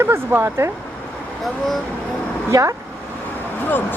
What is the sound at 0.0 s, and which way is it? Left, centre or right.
Speech, right.